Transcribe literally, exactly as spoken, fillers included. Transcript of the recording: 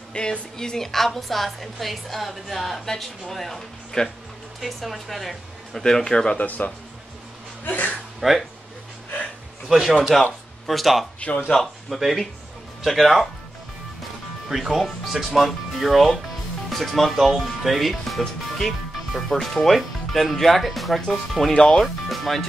Is using applesauce in place of the vegetable oil. Okay. Tastes so much better. But they don't care about that stuff. Right? Let's play show and tell. First off, show and tell. My baby. Check it out. Pretty cool. Six month year old. Six month old baby. That's Cookie. Her first toy. Denim jacket, Craigslist, twenty dollars. That's mine too.